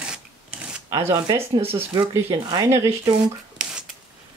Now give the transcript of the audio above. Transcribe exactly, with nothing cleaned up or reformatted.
Also am besten ist es wirklich in eine Richtung.